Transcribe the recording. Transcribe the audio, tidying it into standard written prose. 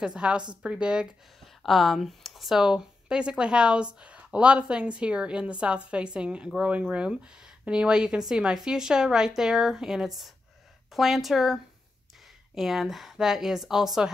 Because the house is pretty big. So basically house a lot of things here in the south facing growing room. But anyway, you can see my fuchsia right there in its planter. And that is also